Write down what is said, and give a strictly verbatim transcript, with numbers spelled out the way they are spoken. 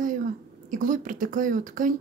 Иглой протыкаю ткань.